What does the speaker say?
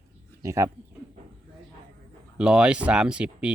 นี่ครับ130 ปี